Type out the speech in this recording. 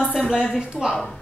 Assembleia virtual.